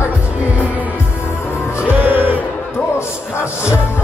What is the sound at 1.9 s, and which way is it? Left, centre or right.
Music, right.